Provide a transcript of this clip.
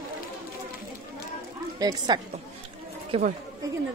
Exacto. ¿Qué fue?